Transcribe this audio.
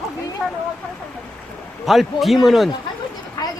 발 비면은. 할머니 집에 가야.